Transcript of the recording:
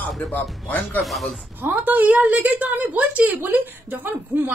বাপরে বাপ, ভয়ঙ্কর পাগল। হ্যাঁ তো ইয়ার লেগেই তো আমি বলছি, বলি যখন ঘুম।